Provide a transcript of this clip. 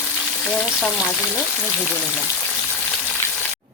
এভাবে সব মাছগুলো আমি ভেজে নিলাম।